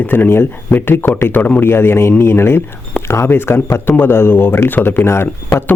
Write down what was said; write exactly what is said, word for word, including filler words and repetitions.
அணியால் வெற்றி கோட்டை தொட முடியாது என எண்ணிய நிலையில் ஆவேஷ்கான் பத்தொன்பதாவது ஓவரில் சொதப்பினார். பத்தொன்பது.